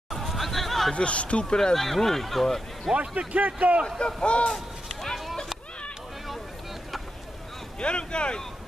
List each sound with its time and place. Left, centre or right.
0.1 s hubbub: centre
0.9 s speech: left
2.0 s speech: centre
3.0 s a man's voice: right
4.0 s speech: left
7.8 s speech: left